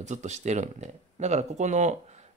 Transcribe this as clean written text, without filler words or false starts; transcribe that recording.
ずっとしてるんで、だからここの